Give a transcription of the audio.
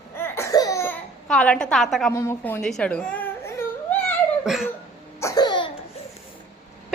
కావాలంటే తాతకు అమ్మమ్మ ఫోన్ చేశాడు.